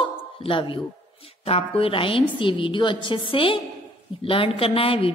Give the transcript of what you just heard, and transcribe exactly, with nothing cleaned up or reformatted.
love you. तो आपको ये राइम्स, ये वीडियो अच्छे से लर्न करना है।